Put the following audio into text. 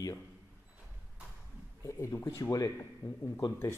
E dunque ci vuole un contesto.